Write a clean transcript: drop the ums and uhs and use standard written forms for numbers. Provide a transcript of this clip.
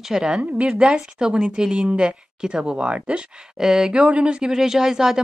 İçeren bir ders kitabı niteliğinde kitabı vardır. Gördüğünüz gibi Recaizade.